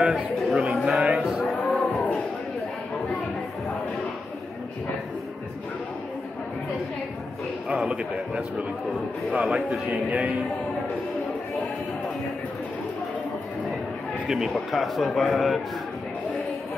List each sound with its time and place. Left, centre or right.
0.1 s speech: centre
1.0 s cattle: centre
1.4 s a sound: left
7.7 s a man's voice: centre
9.8 s music: centre
14.3 s a man's voice: centre